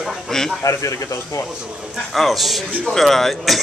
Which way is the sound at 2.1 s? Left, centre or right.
Centre.